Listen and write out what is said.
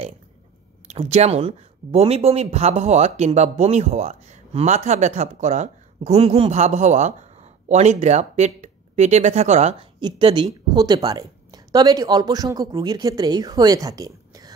যেমন বমি বমি ভাব হওয়া কিংবা বমি হওয়া, মাথা ব্যথা করা, ঘুম ঘুম ভাব হওয়া, অনিদ্রা, পেটে ব্যথা করা ইত্যাদি হতে পারে। তবে এটি অল্প সংখ্যক রোগীর ক্ষেত্রেই হয়ে থাকে।